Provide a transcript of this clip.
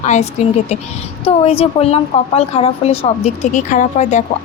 Ice cream খেতে। তো ওই যে বললাম, কপাল খারাপ হলে সব দিক থেকেই খারাপ হয়। দেখো।